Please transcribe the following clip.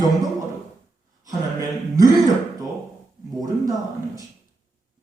성경도 모르고 하나님의 능력도 모른다는 것입니다.